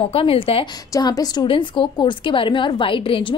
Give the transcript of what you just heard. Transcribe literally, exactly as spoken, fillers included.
मौका मिलता है जहाँ पे स्टूडेंट्स को कोर्स के बारे में और वाइड रेंज में।